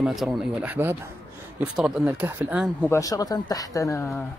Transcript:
كما ترون أيها الأحباب، يفترض أن الكهف الآن مباشرة تحتنا.